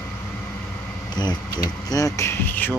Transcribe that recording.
Так, так, так. Что